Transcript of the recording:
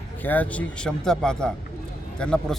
खेळाची क्षमता पाहता त्यांना.